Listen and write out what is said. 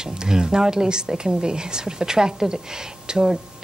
Yeah. Now at least they can be sort of attracted toward